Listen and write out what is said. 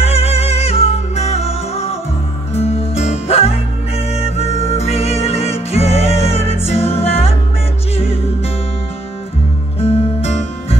On my own. I never really cared until I met you.